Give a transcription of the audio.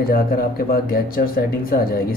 जाकर आपके पास gesture settings आ जाएगी।